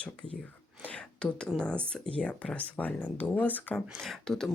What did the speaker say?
Їх. Тут у нас є прасувальна доска, тут.